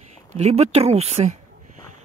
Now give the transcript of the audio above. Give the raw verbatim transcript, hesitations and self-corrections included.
Либо трусы.